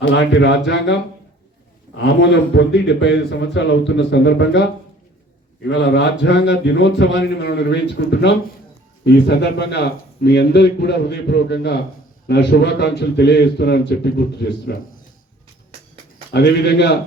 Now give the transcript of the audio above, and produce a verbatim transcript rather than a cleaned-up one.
అలాంటి రాజ్యాంగం ఆమోదం పొంది డెబ్బై ఐదు సంవత్సరాలు అవుతున్న సందర్భంగా ఇవాళ రాజ్యాంగ దినోత్సవాన్ని మనం నిర్వహించుకుంటున్నాం. ఈ సందర్భంగా మీ అందరికీ కూడా హృదయపూర్వకంగా నా శుభాకాంక్షలు తెలియజేస్తున్నానని చెప్పి గుర్తు చేస్తున్నాను. అదేవిధంగా.